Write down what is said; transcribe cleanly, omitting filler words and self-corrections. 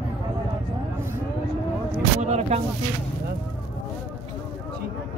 چی؟